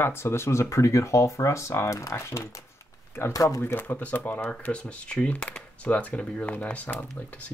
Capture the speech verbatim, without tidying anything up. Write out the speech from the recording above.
So this was a pretty good haul for us. I'm actually, I'm probably gonna put this up on our Christmas tree, so that's gonna be really nice. I'd like to see.